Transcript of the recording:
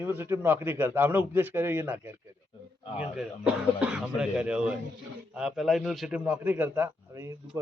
યુનિવર્સિટીમાં નોકરી કરતા. હમણાં ઉપદેશ કર્યો, એ ના ઘેર કર્યો, કર્યો, હમણાં કર્યો હોય. આ પેલા યુનિવર્સિટીમાં નોકરી કરતા, હવે એ દુકાન.